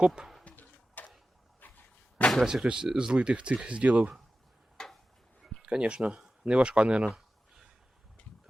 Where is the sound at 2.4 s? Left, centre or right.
Right.